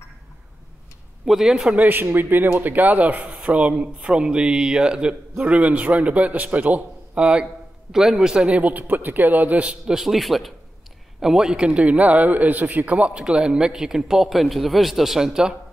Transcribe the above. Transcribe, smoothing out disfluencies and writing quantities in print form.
With the information we'd been able to gather from the ruins round about the Spittal, Glenn was then able to put together this leaflet. And what you can do now is if you come up to Glen Muick, you can pop into the visitor centre.